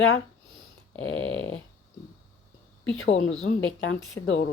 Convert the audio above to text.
Birçoğunuzun beklentisi doğru.